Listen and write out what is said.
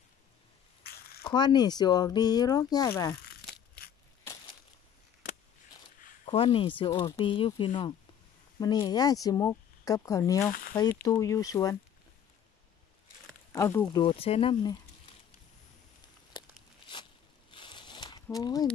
ขอนนี่สิออกดีอยู่ดอกยายว่า ขอนนี่สิออกดีอยู่พี่น้อง มื้อนี้ยายสิหมกกับข้าวเหนียว ผักอีตู่อยู่สวน เอาลูกโดดใส่นำนี่ โอ้ย